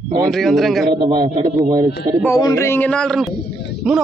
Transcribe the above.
Boundary வந்துருங்க. தடுப்பு. Boundary இங்கே 4 ரன். மூணு.